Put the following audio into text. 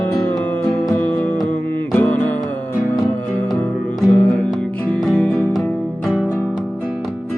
Döner belki.